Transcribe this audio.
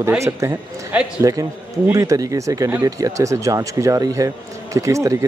देख सकते हैं, लेकिन पूरी तरीके से कैंडिडेट की अच्छे से जांच की जा रही है कि किस तरीके।